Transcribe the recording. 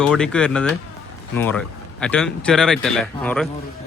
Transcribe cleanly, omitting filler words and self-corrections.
ജോഡിക്ക് വരുന്നത് 100. ഏറ്റവും ചെറിയ റേറ്റ് അല്ലേ 100?